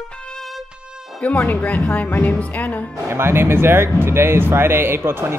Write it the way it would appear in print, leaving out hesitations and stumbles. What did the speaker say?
Good morning, Grant High. My name is Anna. And my name is Eric. Today is Friday, April